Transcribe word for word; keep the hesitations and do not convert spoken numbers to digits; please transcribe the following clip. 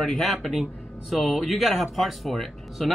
Already happening, so you gotta have parts for it. So now.